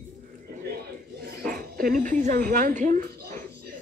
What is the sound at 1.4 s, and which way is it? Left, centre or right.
Speech, right.